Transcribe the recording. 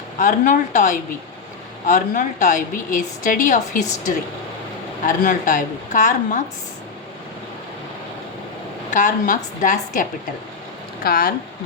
Arnold Toynbee, A Study of History, Arnold Toynbee. Karl Marx, Das Kapital, Karl.